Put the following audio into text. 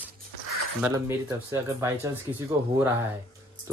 मतलब मेरी तरफ से अगर बाई चांस किसी को हो रहा है।